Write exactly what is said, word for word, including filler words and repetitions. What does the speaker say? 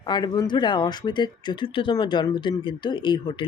আর বন্ধুরা, অস্মিতের চতুর্থতম জন্মদিন কিন্তু এই হোটেল।